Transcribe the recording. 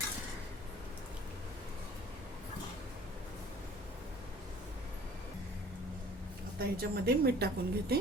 आता ह्याच्यामध्ये मीठ टाकून घेते.